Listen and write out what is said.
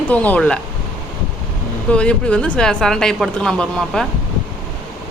தூங்க விடல. இப்போ எப்படி வந்து சரண்டாகி படுத்துக்கலாம் பாருமா. அப்போ.